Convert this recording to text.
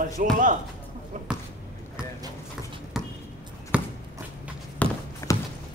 Zola.